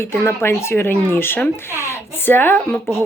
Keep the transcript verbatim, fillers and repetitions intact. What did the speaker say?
Йти на пенсію раніше. Це ми поговоримо.